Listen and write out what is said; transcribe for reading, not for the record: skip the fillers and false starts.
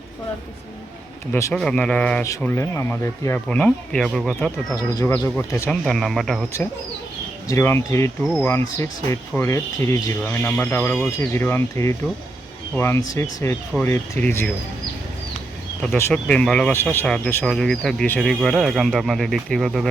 করার কিছু নেই। তো দর্শক, আপনারা শুনলেন আমাদের পিয়াপু না পিয়াপুর কথা। তো তার সাথে যোগাযোগ করতে চান, তার নাম্বারটা হচ্ছে 01321684830। আমি নাম্বারটা আবারও বলছি, 01321684830। তো দর্শক, প্রেম ভালোবাসা, সাহায্য সহযোগিতা, বিয়ে শাদী করা একান্ত আপনাদের ব্যক্তিগত।